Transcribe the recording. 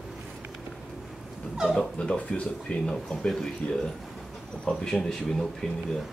The dog feels the pain now compared to here. The palpation, there should be no pain here.